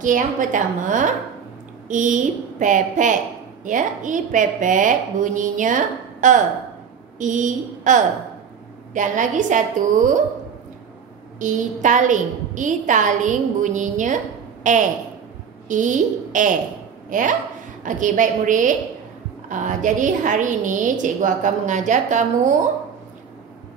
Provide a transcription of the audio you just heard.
Okey, yang pertama E pepet. Ya, E pepet bunyinya E. E E. Dan lagi satu E taling. E taling bunyinya E. E E. Ya. Okey, baik murid. Jadi hari ini cikgu akan mengajar kamu.